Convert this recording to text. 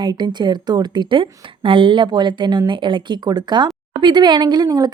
ആയിട്ടും ചേർത്ത് കൊടുത്തിട്ട് നല്ല പോലെ തന്നെ ഒന്ന് ഇളക്കി കൊടുക്കാം. അപ്പോൾ ഇത് വേണമെങ്കിൽ നിങ്ങൾക്ക്